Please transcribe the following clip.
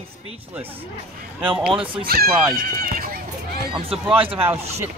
Speechless. And I'm honestly surprised. I'm surprised of how shit.